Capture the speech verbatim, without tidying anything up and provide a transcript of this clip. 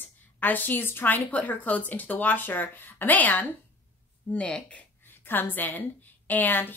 As she's trying to put her clothes into the washer, a man, Nick, comes in and